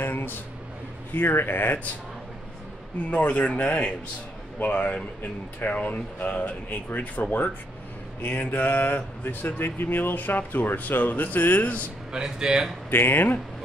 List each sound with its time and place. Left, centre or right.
0.0 s a sound: left
1.1 s speech: left
3.1 s speech: left
12.1 s speech: centre
12.9 s speech: left